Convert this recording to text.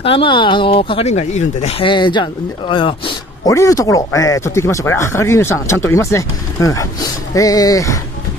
まあ、係員がいるんでね、じゃあ、降りるところ、取っていきましょうかね。あ、係員さん、ちゃんといますね。うん。